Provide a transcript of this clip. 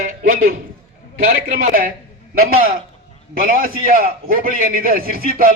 ಒಂದು ಕಾರ್ಯಕ್ರಮ ನಮ್ಮ ಬನವಾಸಿಯ ಹೋಬಳಿ ಏನಿದೆ ಸಿರ್ಸಿ.